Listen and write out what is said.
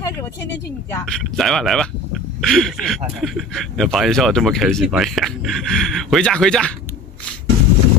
开始我天天去你家。来吧来吧。那螃蟹笑得这么开心，螃蟹，回家回家。